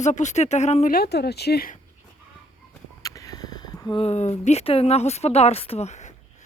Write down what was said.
Запустити гранулятора чи бігти на господарство.